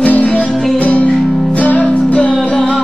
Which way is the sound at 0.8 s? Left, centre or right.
Left.